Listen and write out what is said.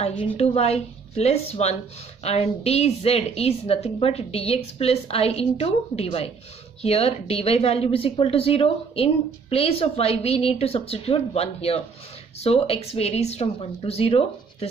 I into y plus 1, and dz is nothing but dx plus I into dy. Here dy value is equal to 0. In place of y we need to substitute 1 here. So x varies from 1 to 0. This